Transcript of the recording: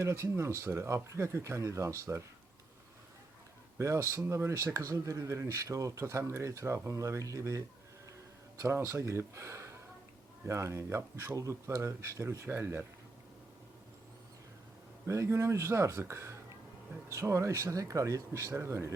Latin dansları, Afrika kökenli danslar ve aslında böyle işte Kızılderililerin işte o totemleri etrafında belli bir transa girip yani yapmış oldukları işte ritüeller ve günümüzde artık sonra işte tekrar 70'lere dönelim.